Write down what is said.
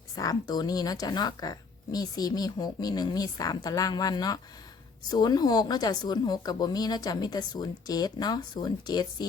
3 ตัวนี้เนาะจ้ะเนาะก็มี4มี6มี1มี3ตารางวันเนาะ06เนาะจ้ะ06กับบ่มีเนาะจ้ะมีแต่07เนาะ07